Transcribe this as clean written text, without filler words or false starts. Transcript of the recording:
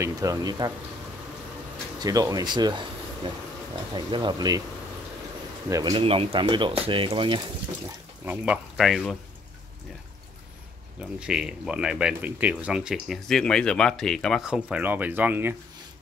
Bình thường như các chế độ ngày xưa. Giá thành rất hợp lý. Rửa với nước nóng 80 độ C các bác nhé. Nóng bỏng tay luôn. Gioăng chỉ bọn này bền vĩnh cửu gioăng chỉ nhé. Riêng máy rửa bát thì các bác không phải lo về gioăng nhé.